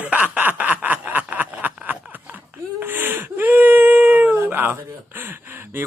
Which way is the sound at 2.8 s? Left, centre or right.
Right.